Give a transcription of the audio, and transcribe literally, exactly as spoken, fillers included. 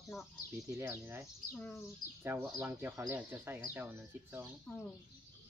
เนาะ ปีที่แล้วนี่ได้ อืม เจ้าวางเกี่ยวเขาวแล้วเจ้าใส่เขาเจ้านั่นสิบสอง อืม